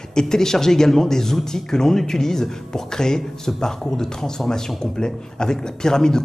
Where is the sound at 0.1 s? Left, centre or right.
Centre.